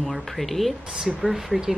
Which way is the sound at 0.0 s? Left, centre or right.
Centre.